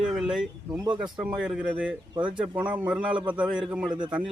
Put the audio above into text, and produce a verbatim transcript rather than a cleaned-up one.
முடியவில்லை. ரொம்ப கஷ்டமாக இருக்கிறது. புதைச்ச போனால் மறுநாள் பார்த்தாவே இருக்க மாட்டேது தண்ணி.